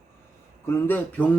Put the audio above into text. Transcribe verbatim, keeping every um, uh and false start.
그런데 병.